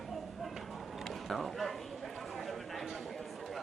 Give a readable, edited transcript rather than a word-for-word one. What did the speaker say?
No.